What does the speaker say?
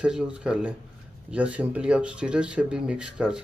Use कर लें या सिंपली आप स्टीरर से भी मिक्स कर।